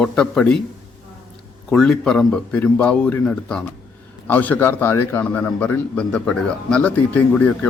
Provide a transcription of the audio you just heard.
കോട്ടപ്പടി കൊള്ളിപ്പറമ്പ് പെരുമ്പാവൂരിനടുത്താണ്. ആവശ്യക്കാർ താഴെ കാണുന്ന നമ്പറിൽ ബന്ധപ്പെടുക. നല്ല തീറ്റയും കൂടിയൊക്കെ.